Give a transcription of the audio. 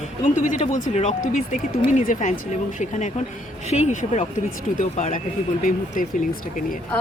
এবং তুমি যেটা বলছিলে রক্তবীজ দেখে তুমি নিজে ফ্যান ছিলে এবং সেখানে এখন সেই হিসেবে রক্তবীজ 2-তেও পা রাখা, কি বলবে এই মুহূর্তে ফিলিংসটাকে নিয়ে?